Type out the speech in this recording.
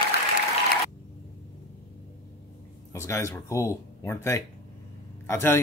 Those guys were cool, weren't they? I'll tell you.